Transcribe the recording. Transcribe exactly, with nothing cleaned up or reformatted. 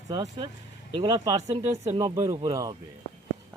আছে, এগুলোর পার্সেন্টেজ নব্বইয়ের উপরে হবে।